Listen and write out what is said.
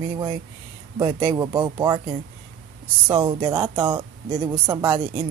anyway, but they were both barking, so that I thought that it was somebody in.